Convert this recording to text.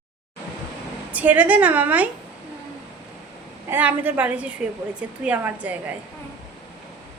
ছেড়ে দে না মামাই। আমি তোর বালিশে শুয়ে পড়েছি, তুই আমার জায়গায়।